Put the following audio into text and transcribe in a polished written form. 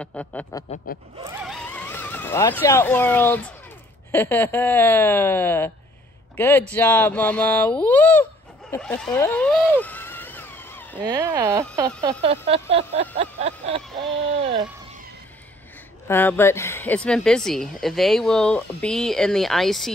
Watch out, world. Good job, Mama. Woo! Woo! Yeah. But it's been busy. They will be in the ICU.